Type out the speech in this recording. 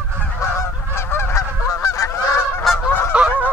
(no speech)